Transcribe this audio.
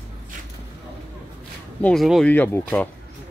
Može li ovi jabuka?